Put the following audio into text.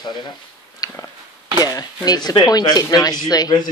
Tidying up. Yeah, need to point it nicely.